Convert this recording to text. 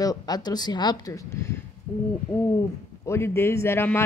Atrociraptors, o olho deles era amarelo.